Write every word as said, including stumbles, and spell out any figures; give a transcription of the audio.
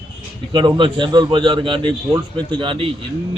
ఇక్కడ ఉన్న జనరల్ బజార్ కానీ, గోల్డ్ స్మిత్ కానీ ఎన్ని.